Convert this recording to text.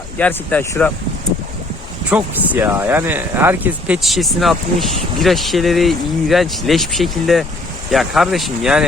Gerçekten şura çok pis ya. Yani herkes pet şişesini atmış, bira şişeleri iğrenç, leş bir şekilde. Ya kardeşim yani.